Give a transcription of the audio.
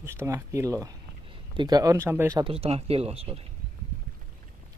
Setengah kilo, 3 on sampai 1,5 kilo, sorry.